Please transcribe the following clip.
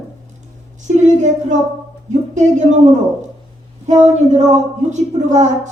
11개 클럽 600여 명으로 회원이 늘어 60%가.